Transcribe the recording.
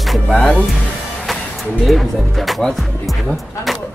Depan ini bisa dicopot seperti itu.